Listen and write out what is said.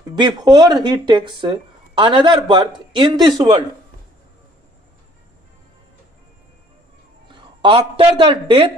Before he takes another birth in this world. After the death